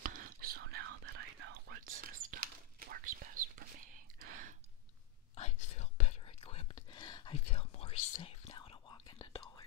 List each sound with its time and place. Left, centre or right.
0.0 s whispering: right
5.3 s whispering: left